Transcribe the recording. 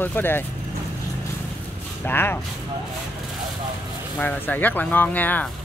Có đề. Đã không? Mà là xài rất là ngon nha.